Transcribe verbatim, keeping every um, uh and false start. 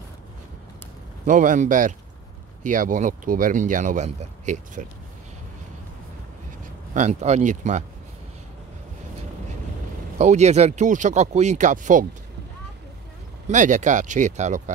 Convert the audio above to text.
November, hiába van október, mindjárt november, hétfőn. Ment annyit már. Ha úgy érzed, hogy túl sok, akkor inkább fogd. Megyek át, sétálok át.